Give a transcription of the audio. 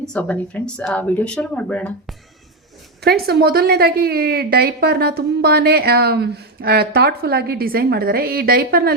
So ಬನ್ನಿ friends, video ಶುರು ಮಾಡಿಬಿಡೋಣ. ಫ್ರೆಂಡ್ಸ್, ಮೊದಲನೇದಾಗಿ ಡೈಪರ್ನ ತುಂಬಾ ಥಾಟ್ಫುಲ್ ಆಗಿ ಡಿಸೈನ್ ಮಾಡಿದ್ದಾರೆ. ಈ ಡೈಪರ್ನಲ್ಲಿ.